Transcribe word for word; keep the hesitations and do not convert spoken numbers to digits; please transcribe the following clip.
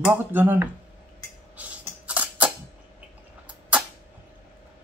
Bakit ganun?